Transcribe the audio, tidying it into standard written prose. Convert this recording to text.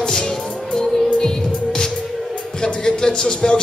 Prettige kletsers, Belgische.